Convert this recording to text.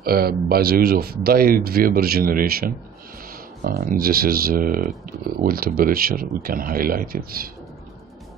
By the use of direct vapor generation. And this is well temperature, we can highlight it.